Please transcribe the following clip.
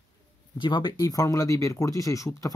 যেভাবে এই ফর্মুলা দিয়ে বের করেছি সেই সূত্র।